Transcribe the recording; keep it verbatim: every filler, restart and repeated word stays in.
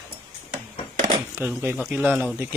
Kung kayo kakilala o di.